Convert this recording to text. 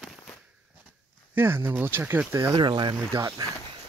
Yeah, and then we'll check out the other land we got.